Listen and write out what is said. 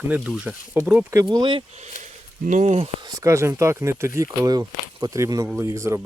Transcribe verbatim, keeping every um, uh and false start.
Не дуже. Обробки були, ну, скажімо так, не тоді, коли потрібно було їх зробити.